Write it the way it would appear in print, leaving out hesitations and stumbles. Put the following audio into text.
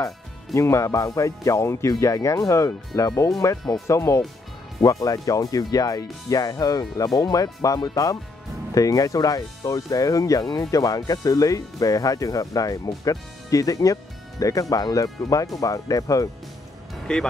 Nhưng mà bạn phải chọn chiều dài ngắn hơn là 4m161 hoặc là chọn chiều dài dài hơn là 4m38. Thì ngay sau đây tôi sẽ hướng dẫn cho bạn cách xử lý về hai trường hợp này một cách chi tiết nhất để các bạn lợp cửa mái của bạn đẹp hơn. Khi bạn